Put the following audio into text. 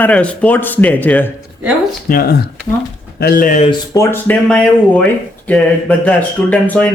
મારે sports day છે. એવું જ? હા. એટલે સ્પોર્ટ્સ ડેમાં એવું હોય કે બધા સ્ટુડન્ટ્સ હોય.